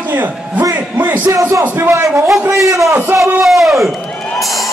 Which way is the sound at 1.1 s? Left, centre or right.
Right.